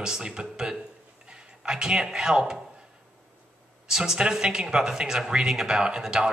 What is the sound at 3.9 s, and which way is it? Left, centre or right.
Speech, centre.